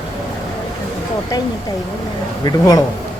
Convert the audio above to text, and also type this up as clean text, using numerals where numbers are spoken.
Photo കഴിഞ്ഞിട്ടായി. വീട്ടിൽ പോകണോ?